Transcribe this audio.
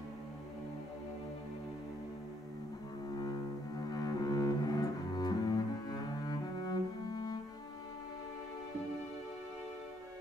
(no speech)